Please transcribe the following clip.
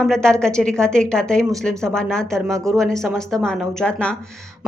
મામલતદાર કચેરી ખાતે એકઠા થઈ મુસ્લિમ સમાજના ધર્મગુરુ અને સમસ્ત માનવજાતના.